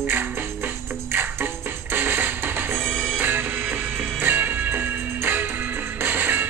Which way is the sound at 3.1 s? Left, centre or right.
Right.